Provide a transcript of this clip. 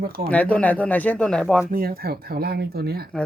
มาก่อน ไหนตัวไหนตัวไหนเช่นตัวไหนบอล นี่ครับแถวแถวล่างนี่ตัวเนี้ย